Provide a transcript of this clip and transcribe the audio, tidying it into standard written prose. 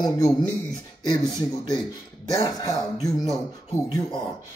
On your knees every single day. That's how you know who you are.